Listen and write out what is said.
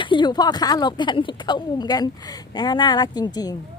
อยู่พ่อค้าหลบกันเข้ามุมกันนะคะน่ารักจริง ๆ